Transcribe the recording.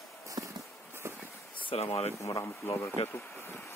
السلام عليكم ورحمة الله وبركاته.